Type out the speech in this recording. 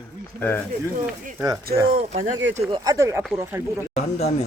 예. 저 만약에 저거 아들 앞으로 할부로 한다면.